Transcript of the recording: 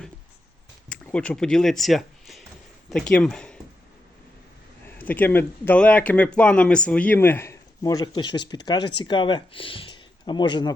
Хочу поділитися такими далекими планами своїми. Може, хтось щось підкаже цікаве, а може.